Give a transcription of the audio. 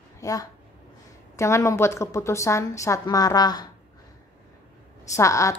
Ya. Jangan membuat keputusan saat marah, saat